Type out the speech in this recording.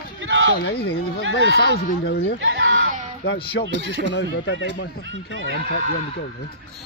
Not on anything. The way the fouls have been going here. That shot that just went over, I bet they my fucking car. I'm parked behind the goal though.